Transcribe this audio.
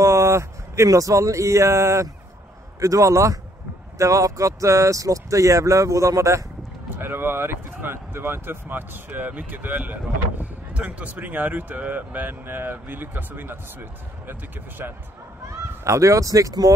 Rimnersvallen i Uddevalla. Dere har akkurat slått Gävle. Hvordan var det? Det var riktigt skönt. Det var en tuff match, mycket dueller och tungt att springa här ute, men vi lyckades vinna till slut. Jag tycker förtjänt. Ja, du gjør et snygt mål.